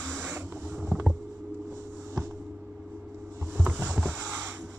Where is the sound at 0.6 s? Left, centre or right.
Centre.